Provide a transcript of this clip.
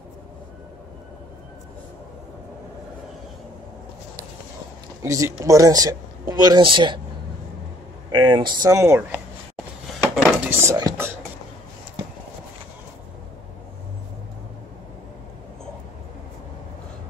Lizzie, обърнем се, обърнем се. And some more on this side.